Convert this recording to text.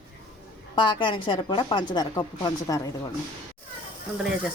పాకానికి సరిపడా పంచదార, కప్పు పంచదార ఇదిగోండి అందులో వేసేస్తాం.